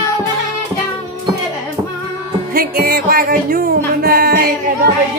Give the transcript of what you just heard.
Hĕ kơ quay kơ ñu mơ̆n anai, kơ dŏ ƀơi